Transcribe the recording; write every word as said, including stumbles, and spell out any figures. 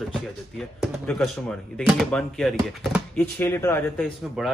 अच्छी आ जाती है जो कस्टमर। ये देखिए ये बंद किया रही है, ये छः लीटर आ जाता है इसमें बड़ा।